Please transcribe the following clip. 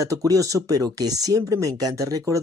Dato curioso, pero que siempre me encanta recordar.